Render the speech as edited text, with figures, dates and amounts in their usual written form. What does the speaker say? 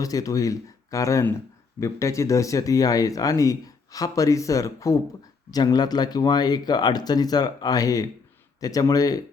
व्यवस्थित होईल, कारण बिबट्याची दहशत ही आहेच आणि हा परिसर खूप जंगलातला किंवा एक अडचणीचा आहे. त्याच्यामुळे.